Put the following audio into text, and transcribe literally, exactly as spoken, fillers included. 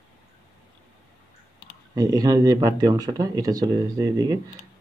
এখানে যে বাড়তি অংশটা এটা চলে যাচ্ছে এদিকে।